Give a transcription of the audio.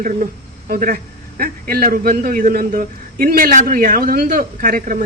ಎಲ್ರು ಹೌದ್ರಾ? ಎಲ್ಲರೂ ಬಂದು ಇದನ್ನೊಂದು ಇನ್ಮೇಲಾದರೂ ಯಾವುದೊಂದು ಕಾರ್ಯಕ್ರಮ.